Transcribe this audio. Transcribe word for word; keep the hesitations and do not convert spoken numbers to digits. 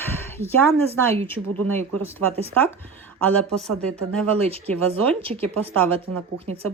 Я не знаю, чи буду нею користуватись так, але посадити невеличкий вазончик і поставити на кухні — це.